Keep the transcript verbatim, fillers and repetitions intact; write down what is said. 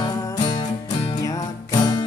Nyaka.